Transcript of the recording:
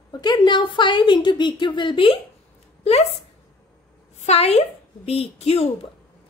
Okay, now 5 into b cube will be plus 5b cube.